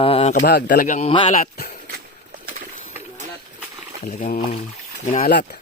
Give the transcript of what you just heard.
Kabahag, talagang maalat. Talagang minaalat.